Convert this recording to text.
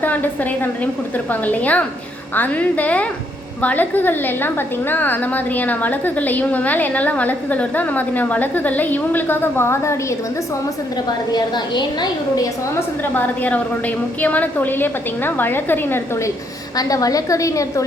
ஆண்டு சிறை தண்டனையும் கொடுத்துருப்பாங்க இல்லையா? அந்த வழக்குகள் எல்லாம் பார்த்திங்கன்னா அந்த மாதிரியான வழக்குகளில் இவங்க மேலே என்னெல்லாம் வழக்குகள் வருதோ அந்த மாதிரியான வழக்குகளில் இவங்களுக்காக வாதாடியது வந்து சோமசுந்தர பாரதியார் தான். ஏன்னா இவருடைய சோமசுந்தர பாரதியார் அவர்களுடைய முக்கியமான தொழிலே பார்த்திங்கன்னா வழக்கறிஞர் தொழில். அந்த வழக்கறிஞர் தொழில்.